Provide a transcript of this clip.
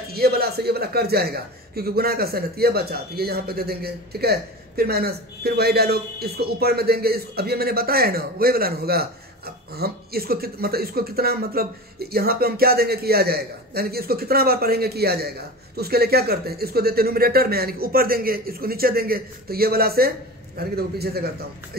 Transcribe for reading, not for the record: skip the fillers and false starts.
ये वाला से ये वाला कट जाएगा क्योंकि गुना का साइन है, तो ये बचा तो ये यहाँ पे दे देंगे, ठीक है। फिर माइनस, फिर वही डायलॉग, इसको ऊपर में देंगे, इसको अभी मैंने बताया है ना वही वाला ना होगा। अब हम इसको मतलब इसको कितना, मतलब यहाँ पे हम क्या देंगे कि आ जाएगा, यानी कि इसको कितना बार पढ़ेंगे कि आ जाएगा। तो उसके लिए क्या करते हैं, इसको देते हैं न्यूमरेटर में, यानी कि ऊपर देंगे, इसको नीचे देंगे, तो ये वाला से, यानी कि देखो पीछे से करता हूँ।